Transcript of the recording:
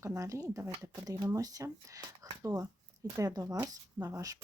Каналі. І давайте подивимося, хто йде до вас на ваш